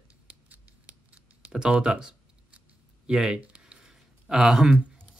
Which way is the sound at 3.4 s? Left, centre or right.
Right.